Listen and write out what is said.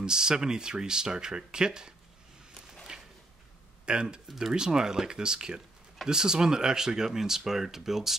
73 Star Trek kit. And the reason why I like this kit, this is one that actually got me inspired to build